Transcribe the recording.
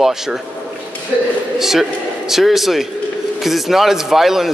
Washer. Seriously, because it's not as violent.